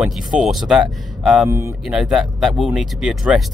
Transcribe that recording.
24. So that, you know, that will need to be addressed.